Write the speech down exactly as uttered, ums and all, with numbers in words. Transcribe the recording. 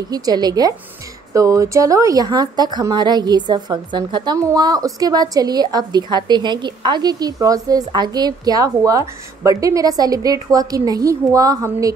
ही चले गए। तो चलो यहाँ तक हमारा ये सब फंक्शन ख़त्म हुआ। उसके बाद चलिए अब दिखाते हैं कि आगे की प्रोसेस, आगे क्या हुआ, बर्थडे मेरा सेलिब्रेट हुआ कि नहीं हुआ, हमने।